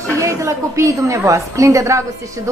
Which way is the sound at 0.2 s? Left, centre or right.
Right.